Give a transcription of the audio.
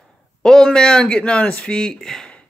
Old man getting on his feet.